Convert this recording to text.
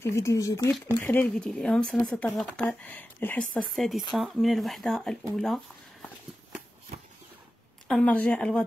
في فيديو جديد. من خلال فيديو اليوم سنتطرق للحصة السادسة من الوحدة الأولى، المرجع.